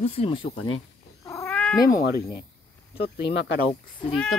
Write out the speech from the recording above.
薬もしようかね。目も悪いね。ちょっと今からお薬と。